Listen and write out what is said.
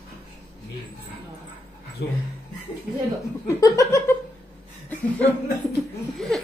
Zoom. Zero.